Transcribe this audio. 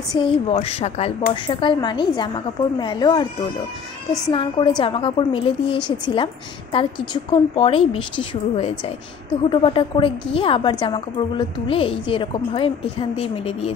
এই বর্ষাকাল, বর্ষাকাল মানেই জামা কাপড় মেলো আর তোলো। তো স্নান করে জামা কাপড় মেলে দিয়ে এসেছিলাম, তার কিছুক্ষণ পরেই বৃষ্টি শুরু হয়ে যায়। তো হুটোপাটা করে গিয়ে আবার জামা কাপড়গুলো তুলে এই যে এরকমভাবে এখান দিয়ে মেলে দিয়ে।